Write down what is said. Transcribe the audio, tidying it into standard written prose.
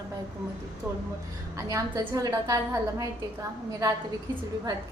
बायकोमध्ये तोडमोड. आणि आमचा झगडा का झाला माहिती आहे का? मी रात्री खिचडी भात.